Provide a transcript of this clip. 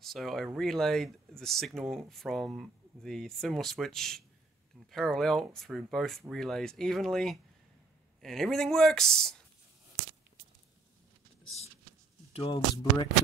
So I relayed the signal from the thermal switch in parallel through both relays evenly, and everything works. This dog's breakfast.